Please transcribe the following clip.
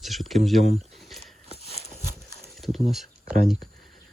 Зі швидким зйомом. І тут у нас кранік.